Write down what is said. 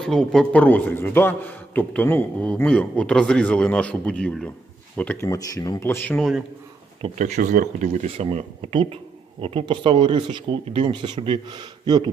Слово по розрізу. Да? Тобто, ну, ми от розрізали нашу будівлю отаким от чином площиною. Тобто, якщо зверху дивитися, ми отут поставили рисочку і дивимося сюди, і отут.